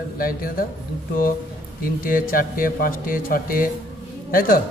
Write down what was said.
Line টেনে দাও, দুটো, তিনটে, চারটে, পাঁচটে, ছটে, তাই তো?